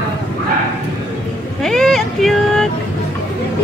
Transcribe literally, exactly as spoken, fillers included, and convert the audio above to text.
Hey, ang cute!